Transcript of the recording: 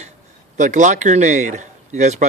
The Glock grenade. You guys probably